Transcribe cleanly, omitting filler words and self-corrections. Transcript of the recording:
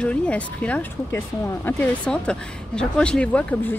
Jolies à ce prix-là, je trouve qu'elles sont intéressantes. À chaque fois que je les vois, comme je vous